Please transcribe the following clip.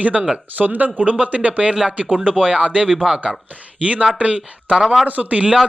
വിഹിതങ്ങൾ സ്വന്തം കുടുംബത്തിന്റെ പേരിലാക്കി കൊണ്ടുപോയ അതേ വിഭാഗക്കാർ ഈ നാട്ടിൽ തറവാട് സ്വത്ത് ഇല്ലാതെ.